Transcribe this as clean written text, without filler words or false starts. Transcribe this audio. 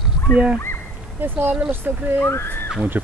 Je. Jesam, ne može se okrenuti. On će.